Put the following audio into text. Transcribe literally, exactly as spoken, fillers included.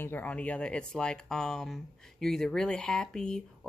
Anger on the other. It's like um, you're either really happy or